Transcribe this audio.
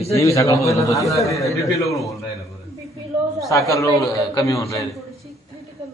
नेहमी सकाळपासून होत होती. बीपी लो होऊन राहिला बरं. BP low. साखर लो कमी होऊन राहिली. थोडीशी क्रिटिकल.